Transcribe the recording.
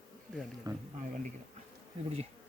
ഇത് കണ്ടില്ല. ആ, കണ്ടിക്കണം. ഇത് പിടിച്ച്.